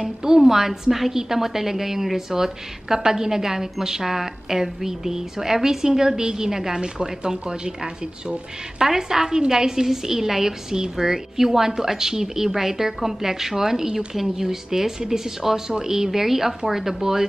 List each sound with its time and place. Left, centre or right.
0.0 s a woman's voice: centre
8.8 s a woman's voice: centre